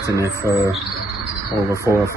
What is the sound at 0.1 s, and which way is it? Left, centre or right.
Speech, centre.